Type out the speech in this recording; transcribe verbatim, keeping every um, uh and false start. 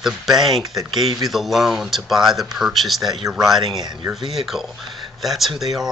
The bank that gave you the loan to buy the purchase that you're riding in, your vehicle. That's who they are.